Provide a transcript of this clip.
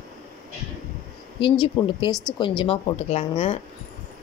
இஞ்சி பூண்டு பேஸ்ட்டு கொஞ்சமாக போட்டுக்கலாங்க.